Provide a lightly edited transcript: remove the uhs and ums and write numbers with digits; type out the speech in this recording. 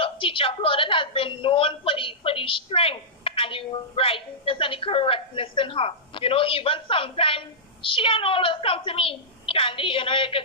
Teacher Claudette has been known for the strength and the rightness and the correctness in her. You know, even sometimes she and always come to me, Candy, you know, you could